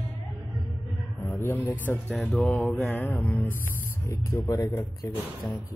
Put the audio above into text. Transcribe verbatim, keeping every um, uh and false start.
अभी हम देख सकते हैं दो हो गए हैं। हम इस एक के ऊपर एक रख के देखते हैं कि।